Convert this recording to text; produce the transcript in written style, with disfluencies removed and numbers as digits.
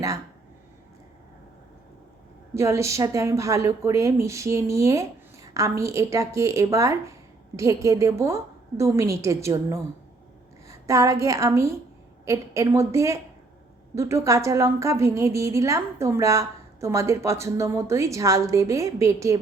না। জলের সাথে আমি ভালো করে মিশিয়ে নিয়ে আমি এটাকে এবার ঢেকে দেব 2 মিনিটের জন্য। তার আগে আমি এর মধ্যে দুটো কাঁচা লঙ্কা ভেঙে দিয়ে দিলাম। তোমরা তোমাদের পছন্দ মতোই ঝাল দেবে, বেটে।